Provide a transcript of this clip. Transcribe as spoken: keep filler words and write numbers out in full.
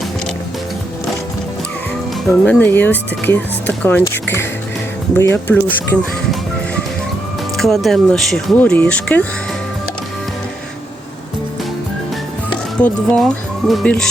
А у мене є ось такі стаканчики, бо я плюшкін. Кладемо наші горішки по два, бо більше.